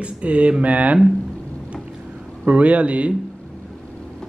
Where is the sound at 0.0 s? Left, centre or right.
Right.